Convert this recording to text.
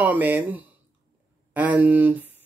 Amen. And